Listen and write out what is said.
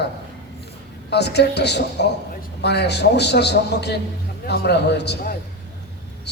আজকে একটা মানে সমস্যার সম্মুখীন আমরা হয়েছি।